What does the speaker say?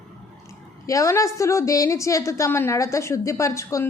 యవనస్తులు దేని చేత తమ నడత శుద్ధిపరచుకుందురు?